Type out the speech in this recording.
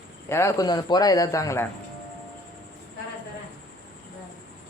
யாராவது கொஞ்சம் அந்த புறா ஏதாவது தாங்களேன். தரேன் தரேன்.